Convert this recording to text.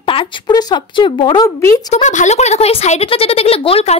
তাজপুরের সবচেয়ে বড় বিচ। তোমরা ভালো করে দেখো, এই সাইডেটা যেটা দেখলে গোল।